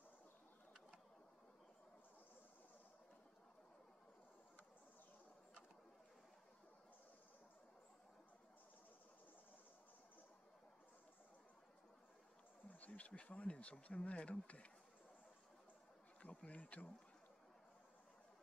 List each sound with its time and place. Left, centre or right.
12.6 s speech: left
16.2 s bee: left